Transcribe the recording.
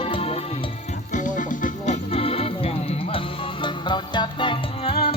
ถึงวันเราจะแต่งงาน